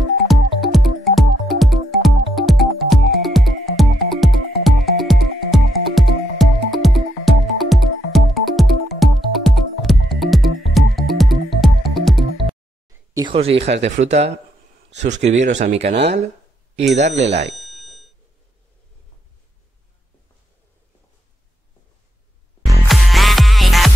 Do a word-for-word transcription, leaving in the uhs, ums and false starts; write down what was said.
Hijos y hijas de fruta, suscribiros a mi canal y darle like.